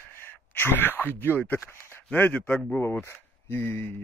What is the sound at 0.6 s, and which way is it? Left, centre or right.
Speech, left.